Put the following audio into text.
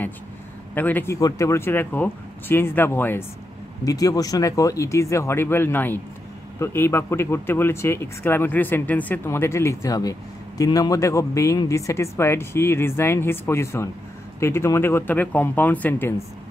দেখো, এটা কি করতে বলেছে দেখো, change the voice. দ্বিতীয় প্রশ্ন দেখো, it is a horrible night. তো এই বাক্যটি করতে বলেছে এক্সক্লামেটরি সেন্টেন্সে, তোমাদের এটা লিখতে হবে। 3 নম্বর দেখো, being dissatisfied he resign his position. তো এটি তোমাদের করতে হবে কম্পাউন্ড সেন্টেন্স।